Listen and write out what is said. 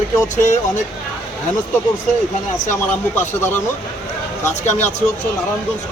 হচ্ছে অনেক হেনস্থ করছে। এখানে আছে আমার আম্মু পাশে দাঁড়ানো। আজকে আমি আছি হচ্ছে নারায়ণগঞ্জ।